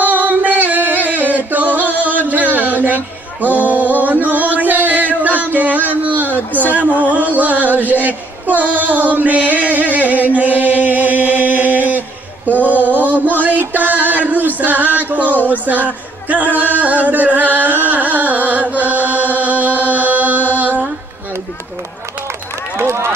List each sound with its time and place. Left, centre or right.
0.0 s music: right
2.3 s male singing: right
4.0 s music: right
6.3 s speech: left
6.7 s a sound: right
12.9 s music: right
15.4 s singing: right
22.8 s run: right